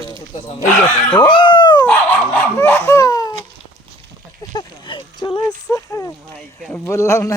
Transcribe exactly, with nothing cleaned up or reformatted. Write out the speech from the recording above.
এই যে, ও! চলে এসছে, বললাম না।